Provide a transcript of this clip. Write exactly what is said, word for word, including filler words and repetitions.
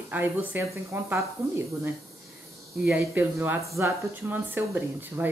Aí você entra em contato comigo, né? E aí pelo meu WhatsApp eu te mando seu brinde. Vai.